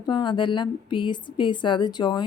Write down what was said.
അപ്പം അതെല്ലാം piece piece അത് ജോയിൻ.